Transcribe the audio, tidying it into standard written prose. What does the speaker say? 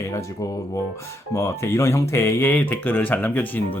해가지고 뭐 이렇게 이런 형태의 댓글을 잘 남겨주신.